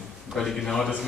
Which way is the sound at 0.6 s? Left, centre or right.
Centre.